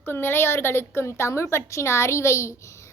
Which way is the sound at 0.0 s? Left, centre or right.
Left.